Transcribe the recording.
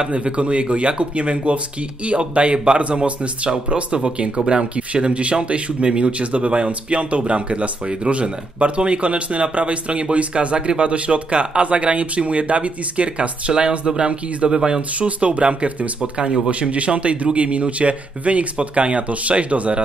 Wykonuje go Jakub Niewęgłowski i oddaje bardzo mocny strzał prosto w okienko bramki w 77 minucie, zdobywając piątą bramkę dla swojej drużyny. Bartłomiej Koneczny na prawej stronie boiska zagrywa do środka, a zagranie przyjmuje Dawid Iskierka, strzelając do bramki i zdobywając szóstą bramkę w tym spotkaniu w 82 minucie. Wynik spotkania to 6-0.